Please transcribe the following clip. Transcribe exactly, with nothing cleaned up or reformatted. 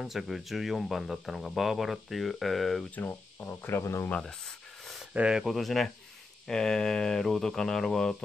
着じゅうよんばんだったのがバーバラっていう、えー、うちのクラブの馬です。えー、今年ね、えー、ロードカナロアと